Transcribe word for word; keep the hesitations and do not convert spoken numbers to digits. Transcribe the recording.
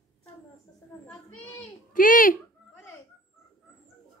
কি?